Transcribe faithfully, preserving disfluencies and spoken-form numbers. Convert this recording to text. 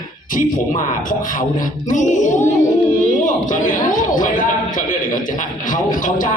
ที่ผมมาเพราะเขานะ นี่ เขาเลือก เวลา เขาเลือกหรือเขาจ้าง เขาเขาจ้าง